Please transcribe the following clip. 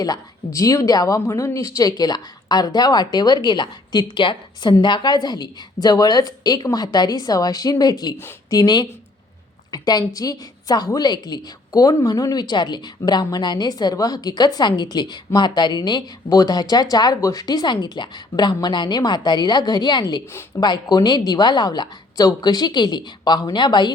गेला. जीव द्यावा म्हणून निश्चय केला. अर्ध्या वाटेवर गेला. तितक्यात संध्याकाळ झाली. जवळच एक म्हातारी सवाष्ण भेटली. तिने त्यांची चाहूल ऐकली. कोण म्हणून विचारले. ब्राह्मणाने सर्व हकीकत सांगितली. म्हातारीने बोधाच्या चार गोष्टी सांगितल्या. ब्राह्मणाने म्हातारीला घरी आणले. बायकोने दिवा लावला. चौकशी केली. पाहुण्या बाई.